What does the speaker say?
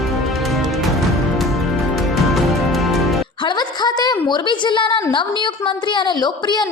હળવદ ખાતે મોરબી જિલ્લાના નવનિયુક્ત મંત્રી અને લોકપ્રિય